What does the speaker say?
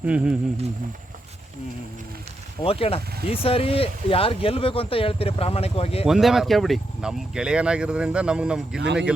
ಹ್ಮ್ ಹ್ಮ್ ಹ್ಮ್ ಹ್ಮ್ ಹ್ಮ್ okay ಅಣ್ಣ, ಈ ಸಾರಿ ಯಾರು ಗೆಲ್ಬೇಕು ಅಂತ ಹೇಳ್ತೀರಿ ಪ್ರಾಮಾಣಿಕವಾಗಿ? ಒಂದೇ ಮಾತು ಕೇಳ್ಬಿಡಿ. ನಮ್ ಗೆಳೆಯನಾಗಿರೋದ್ರಿಂದ ನಮ್ಗೆ ನಮ್ ಗಿಲ್ಲಿನೇ.